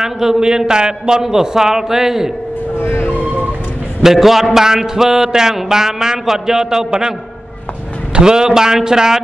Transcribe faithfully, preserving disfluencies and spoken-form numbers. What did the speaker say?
នគឺមានតែបុណ្យកុសលទេ ដែលគាត់បានធ្វើទាំងបាមាន គាត់យកទៅប៉ុណ្ណឹង ធ្វើបានច្រើន។